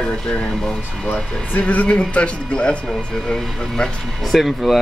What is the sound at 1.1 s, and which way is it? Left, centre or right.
Speech, left.